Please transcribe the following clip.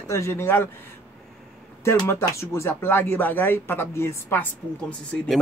An jeneral, tèlman ta sipoze ap lage bagay, pa t ap gen espas pou kòmsi se de.